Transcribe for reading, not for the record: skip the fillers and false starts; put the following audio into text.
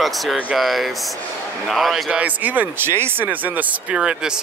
Trucks here, guys. All right, guys, even Jason is in the spirit this